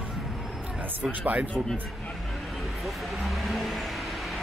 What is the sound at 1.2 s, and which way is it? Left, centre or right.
Speech, right.